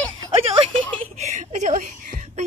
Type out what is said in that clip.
Ôi trời ơi. Ôi trời ơi.